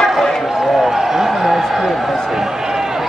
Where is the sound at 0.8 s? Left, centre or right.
Centre.